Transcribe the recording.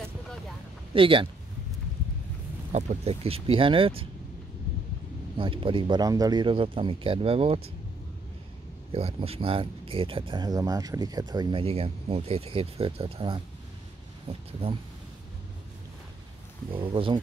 Igen. Kapott egy kis pihenőt. Nagy padikba randalírozott, ami kedve volt. Jó, hát most már két hete, ez a második hete, hogy megy, igen. Múlt hét hétfőtől talán. Úgy tudom. Dolgozunk.